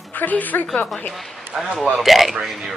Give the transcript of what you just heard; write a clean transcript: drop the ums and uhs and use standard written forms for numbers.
Pretty frequently. I had a lot of fun bringing you.